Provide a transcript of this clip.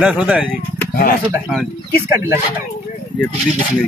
सौदा है जी। ढीला सौदा है। हाँ जी। किसका ढीला सौदा है? ये कुलदीप बिश्नोई।